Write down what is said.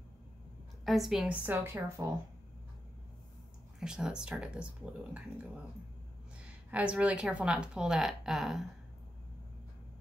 I was being so careful. Actually, let's start at this blue and kind of go up. I was really careful not to pull that.